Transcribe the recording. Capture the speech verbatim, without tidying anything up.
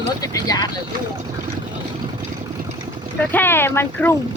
รถจักรยานเหรอลูก ก็แค่มันครุ่ม